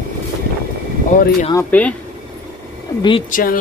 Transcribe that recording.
और यहाँ पे भी चैन।